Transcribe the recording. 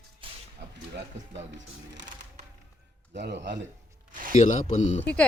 आपली राखच लावली सगळी. जाळं हाले गेला पण. ठीक आहे.